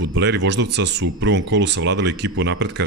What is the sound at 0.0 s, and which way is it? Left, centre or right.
Speech, right.